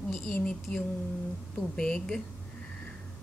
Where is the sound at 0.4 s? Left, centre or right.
Centre.